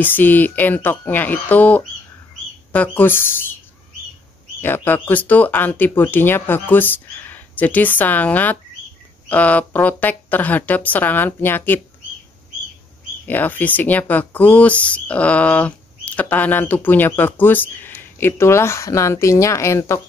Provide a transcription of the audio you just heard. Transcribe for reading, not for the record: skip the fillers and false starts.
Isi entoknya itu bagus ya, bagus tuh antibodinya bagus, jadi sangat protek terhadap serangan penyakit ya. Fisiknya bagus, ketahanan tubuhnya bagus, itulah nantinya entok.